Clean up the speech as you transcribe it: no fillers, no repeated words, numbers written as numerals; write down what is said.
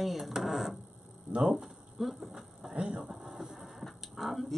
No? Damn.